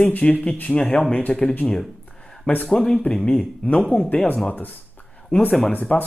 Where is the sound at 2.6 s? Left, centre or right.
Centre.